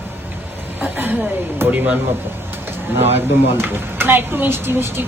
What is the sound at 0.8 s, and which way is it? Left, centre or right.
Chuckle, right.